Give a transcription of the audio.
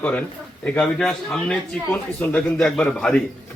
করেন, এই গাভীটা সামনে চিকন, পিছনটা কিন্তু একবারে ভারী।